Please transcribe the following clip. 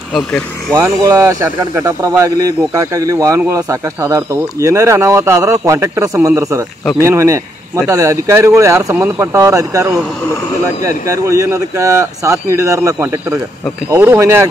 ವಾಹನಗಳ ಶಾರ್ಟ್ಕಟ್ ಘಟಪ್ರಭಾ ಆಗಲಿ ಗೋಕಾಕ್ ಆಗಲಿ ವಾಹನಗಳು ಸಾಕಷ್ಟು ಆದಾಡ್ತಾವು. ಏನಾರ ಅನಾಹುತ ಆದ್ರೆ ಕಾಂಟ್ರಾಕ್ಟರ್ ಸಂಬಂಧ ಸರ್ ಮೇನ್ ಹೊಣೆ. ಮತ್ತು ಅದೇ ಅಧಿಕಾರಿಗಳು ಯಾರು ಸಂಬಂಧಪಟ್ಟವ್ರ ಅಧಿಕಾರಿಗಳು, ಲೋಕೋಪಯೋಗಿ ಇಲಾಖೆ ಅಧಿಕಾರಿಗಳು ಏನು ಅದಕ್ಕೆ ಸಾಥ್ ನೀಡಿದಾರಲ್ಲ ಕಾಂಟ್ರಾಕ್ಟರ್ಗೆ, ಅವರು ಹೊಣೆ.